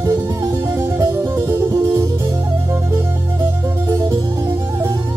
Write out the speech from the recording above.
(no speech)